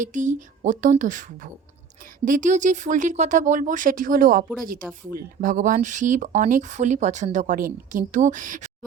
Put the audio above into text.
এটি অত্যন্ত শুভ। দ্বিতীয় যে ফুলটির কথা বলবো সেটি হলো অপরাজিতা ফুল। ভগবান শিব অনেক ফুলই পছন্দ করেন, কিন্তু।